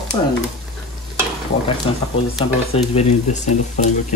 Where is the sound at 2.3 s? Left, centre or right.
Centre.